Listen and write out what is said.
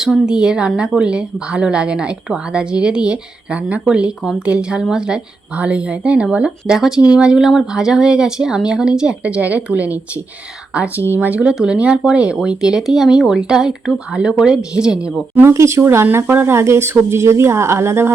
রসুন দিয়ে রান্না করলে ভালো লাগে না, একটু আদা জিরে দিয়ে রান্না করলেই কম তেল ঝাল মশলায় ভালোই হয়, তাই না বলো? দেখো চিংড়ি মাছগুলো আমার ভাজা হয়ে গেছে, আমি এখন এই যে একটা জায়গায় তুলে নিচ্ছি। আর চিংড়ি মাছগুলো তুলে নেওয়ার পরে ওই তেলেতেই আমি ওলটা একটু ভালো করে ভেজে নেব। কোনো কিছু রান্না করার আগে সবজি যদি আলাদাভাবে